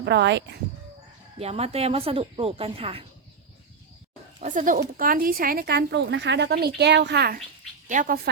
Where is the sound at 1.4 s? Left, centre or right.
Right.